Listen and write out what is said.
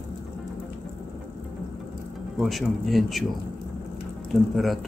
Po osiągnięciu temperatury.